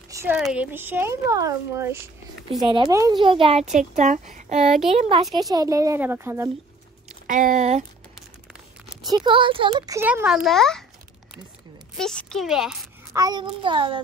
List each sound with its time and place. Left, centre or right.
0.1 s speech: centre; by 4.6 s right
4.6 s a child's voice: centre
4.9 s speech: centre
7.2 s speech: right
9.0 s speech: centre
12.0 s a child's voice: centre
13.2 s speech: centre